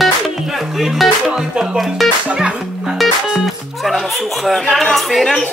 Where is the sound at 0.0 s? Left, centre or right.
Centre.